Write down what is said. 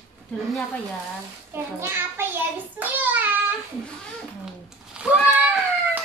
Dalamnya apa ya? Dalamnya apa ya? Bismillah. Wah.